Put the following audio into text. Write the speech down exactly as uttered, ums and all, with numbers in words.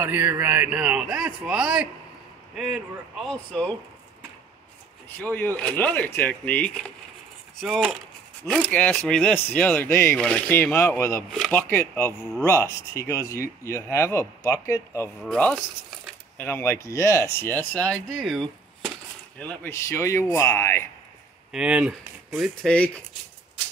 Out here right now. That's why. And we're also to show you another technique. So Luke asked me this the other day when I came out with a bucket of rust. He goes, you, you have a bucket of rust? And I'm like, yes, yes I do. And let me show you why. And we take